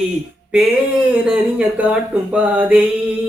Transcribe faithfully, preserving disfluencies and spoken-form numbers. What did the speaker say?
பேரறிஞர் காட்டும் பாதை.